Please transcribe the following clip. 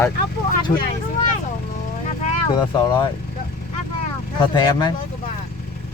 เอาปูอัด ชุด ด้วย 200 นะแพรว ชุดละ200 นะแพรว เขาแถมไหม 100 กว่าบาท